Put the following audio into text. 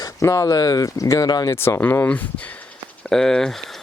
No ale generalnie co, no.